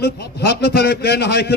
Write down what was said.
Haklı taleplerini haykır.